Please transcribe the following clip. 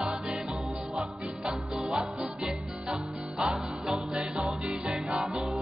De moa, più tanto a copietta, an Piamonte lo disen a.